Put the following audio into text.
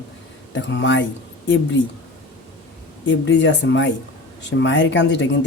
দেখো মাই, every, every যে আছে মাই, সে মায়ের কাঞ্জিটা কিন্তু।